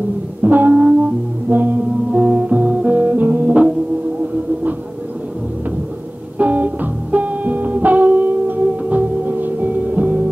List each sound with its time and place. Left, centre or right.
0.4 s music: right
6.3 s music: right